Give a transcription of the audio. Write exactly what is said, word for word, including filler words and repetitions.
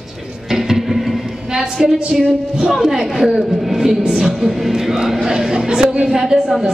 Matt's gonna tune Palm That Curb theme song. So we've had this on the